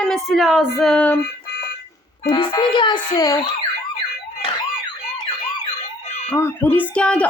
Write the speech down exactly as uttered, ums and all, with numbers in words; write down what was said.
Gelmesi lazım. Polis mi gelse? Ah, polis geldi.